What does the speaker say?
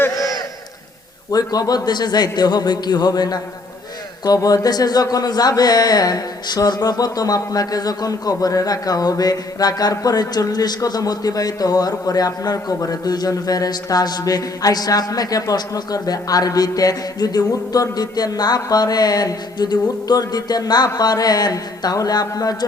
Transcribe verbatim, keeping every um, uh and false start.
ওই কবর দেশে যাইতে হবে কি হবে না? কবর দেশে যখন যাবেন, সর্বপ্রথম আপনাকে যখন কবরে রাখা হবে, রাখার পরে চল্লিশ কদম অতিবাহিত হওয়ার পরে আপনার কবরে দুইজন ফেরেশতা আসবে, আইসা আপনাকে প্রশ্ন করবে আরবিতে। যদি উত্তর দিতে না পারেন, যদি উত্তর দিতে না পারেন তাহলে আপনার জন্য।